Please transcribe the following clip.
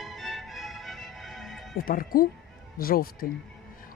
У парку жовтень.